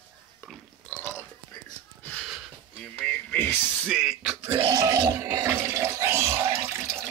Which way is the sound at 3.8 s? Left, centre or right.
Centre.